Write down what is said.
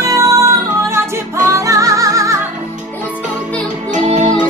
É hora de parar. Deus contemplou.